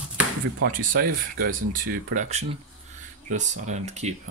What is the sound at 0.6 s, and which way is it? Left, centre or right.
Speech, right.